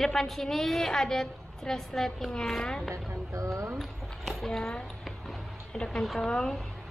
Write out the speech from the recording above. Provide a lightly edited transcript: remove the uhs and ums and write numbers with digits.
Di depan sini ada resletingnya. Ada kantong. Ya, ada kantong.